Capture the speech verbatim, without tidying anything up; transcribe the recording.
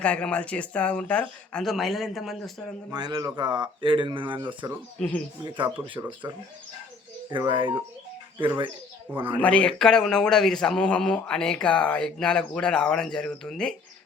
కార్యక్రమాలు చేస్తూ ఉంటారు. అందులో మహిళలు ఎంతమంది వస్తారు అందులో? మహిళలు ఒక ఏడు ఎనిమిది మంది వస్తారు, మిగతా పురుషులు వస్తారు. ఇరవై ఐదు ఇరవై ఓనాడు. మరి ఎక్కడ ఉన్నా కూడా వీరి సమూహము అనేక యజ్ఞాలకు కూడా రావడం జరుగుతుంది.